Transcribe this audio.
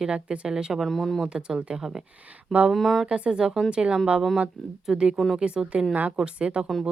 রাখতে চাইলে সবার মন মতো চলতে হবে। বাবা-মার কাছে যখন ছিলাম, বাবা-মা যদি কোনো কিছুতে না করছে তখন।